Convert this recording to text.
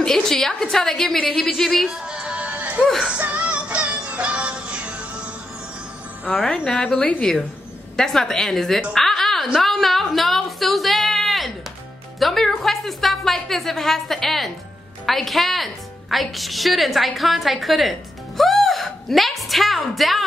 Itchy. Y'all can tell they give me the heebie-jeebies. All right, now I believe you. That's not the end, is it? No, no, no, Susan! Don't be requesting stuff like this if it has to end. I can't. I shouldn't. I can't. I couldn't. Whew. Next town down.